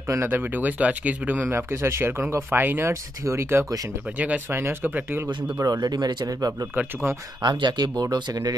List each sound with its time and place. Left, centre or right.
0.1 s speech: right
5.6 s speech: right
6.7 s speech: right
7.4 s speech: right